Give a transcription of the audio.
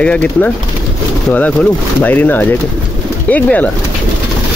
कितना? दोबारा खोलूँ, बाहर ही ना आ जाए। एक प्याला।